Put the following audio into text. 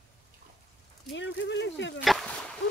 নীল উঠে ফেলেছে।